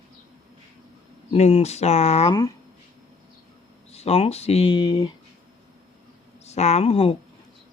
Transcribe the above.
13 24 36